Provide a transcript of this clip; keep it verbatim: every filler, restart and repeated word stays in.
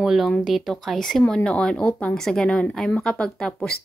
Tumulong dito kay Simon noon upang sa ganon ay makapagtapos.